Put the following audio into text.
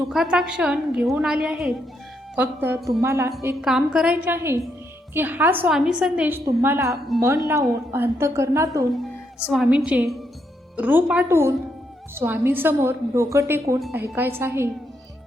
सुखाचा क्षण घेऊन आले आहेत. फक्त तुम्हाला एक काम करायचे आहे की हा स्वामी संदेश तुम्हाला मन लावून अंतःकरणातून स्वामींचे रूप आठवून स्वामीसमोर डोकं टेकून ऐकायचं आहे.